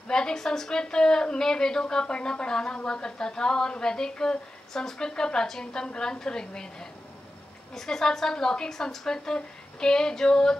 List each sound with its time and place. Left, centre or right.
0.1 s a woman's voice: centre